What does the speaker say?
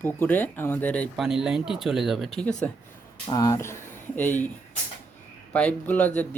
পুকুরে আমাদের এই পানির লাইনটি চলে যাবে, ঠিক আছে। আর এই পাইপগুলো যে